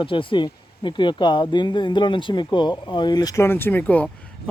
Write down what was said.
వచ్చేసి మీకు యొక్క ఇందులో నుంచి మీకు ఈ లిస్ట్లో నుంచి మీకు.